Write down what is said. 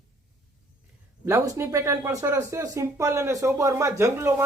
બ્લાઉઝની pattern પણ સરસ છે, સિમ્પલ અને સોબરમાં જંગલો.